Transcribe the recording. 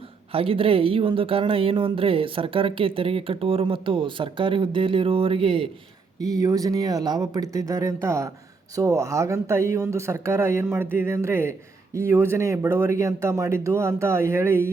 ಹಾಗಿದ್ರೆ ಈ ಒಂದು ಕಾರಣ ಏನು ಅಂದರೆ, ಸರ್ಕಾರಕ್ಕೆ ತೆರಿಗೆ ಕಟ್ಟುವವರು ಮತ್ತು ಸರ್ಕಾರಿ ಹುದ್ದೆಯಲ್ಲಿರುವವರಿಗೆ ಈ ಯೋಜನೆಯ ಲಾಭ ಪಡಿತಿದ್ದಾರೆ ಅಂತ. ಸೊ ಹಾಗಂತ ಈ ಒಂದು ಸರ್ಕಾರ ಏನು ಮಾಡ್ತಿದೆ ಅಂದರೆ, ಈ ಯೋಜನೆ ಬಡವರಿಗೆ ಅಂತ ಮಾಡಿದ್ದು ಅಂತ ಹೇಳಿ.